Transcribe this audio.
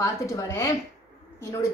பார்த்துட்டு வரேன். என்னோட.